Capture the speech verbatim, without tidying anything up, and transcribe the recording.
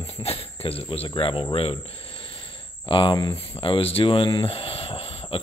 because it was a gravel road. Um, I was doing a